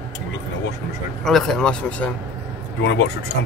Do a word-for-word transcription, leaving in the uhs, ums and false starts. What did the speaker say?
We're looking at a washing machine. I'm looking at the washing machine. Do you want to watch the